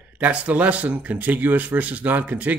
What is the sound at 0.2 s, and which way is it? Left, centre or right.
Speech, right.